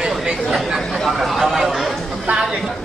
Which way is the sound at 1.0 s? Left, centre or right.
Centre.